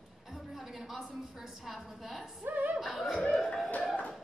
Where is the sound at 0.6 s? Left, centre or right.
Centre.